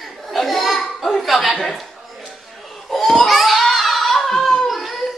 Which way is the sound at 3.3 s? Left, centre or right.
Centre.